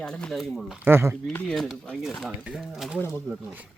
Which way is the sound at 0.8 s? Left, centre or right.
Right.